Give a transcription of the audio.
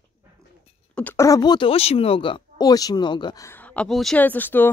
Вот работы очень много, очень много. А получается, что...